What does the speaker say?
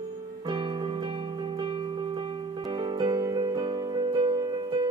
(no speech)